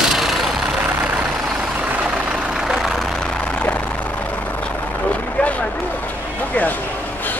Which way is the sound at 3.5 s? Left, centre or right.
Left.